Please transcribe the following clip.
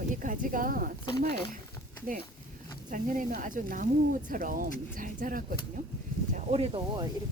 이 가지가 정말 네, 작년에는 아주 나무처럼 잘 자랐거든요. 자, 올해도 이렇게.